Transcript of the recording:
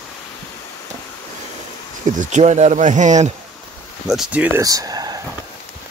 Let's get this joint out of my hand. Let's do this.